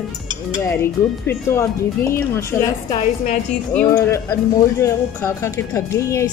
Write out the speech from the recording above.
Very good, फिर तो आप जीत गई हैं माशाल्लाह। यस गाइस, मैं जीत गई हूँ। और अनमोल जो है वो खा खा के थक गई है।